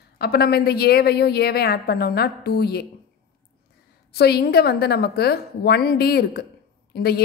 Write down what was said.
அப்போ நம்ம இந்த ஏவையும் ஏவையும் ஆட் பண்ணோம்னா 2a. So இங்கே வந்து நமக்கு 1d இருக்குது. இந்த.